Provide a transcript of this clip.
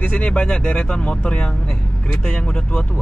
Di sini banyak deretan motor yang kereta yang udah tua-tua.